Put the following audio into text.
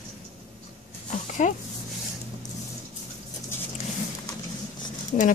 Okay. I'm going to